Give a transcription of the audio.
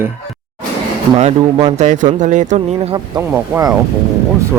มาดูบอนไซสนทะเลต้นนี้นะครับ ต้องบอกว่าโอ้โหสวย